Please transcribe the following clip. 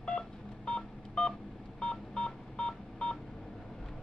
(no speech)